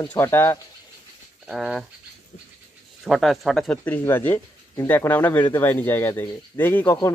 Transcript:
6:36 বাজে, কিন্তু এখন আমরা বেরোতে পারিনি জায়গা থেকে। দেখি কখন।